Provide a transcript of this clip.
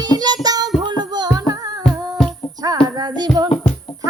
তাও ভুলবো না, সারা জীবন।